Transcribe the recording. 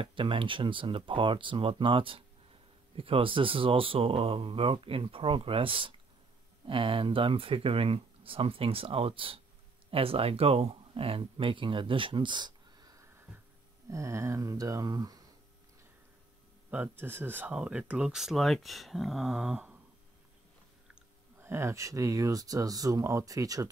Dimensions and the parts and whatnot, because this is also a work in progress and I'm figuring some things out as I go and making additions. And but this is how it looks like. I actually used the zoom out feature.